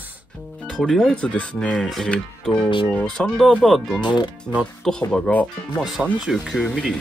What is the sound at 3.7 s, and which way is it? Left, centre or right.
Speech, centre.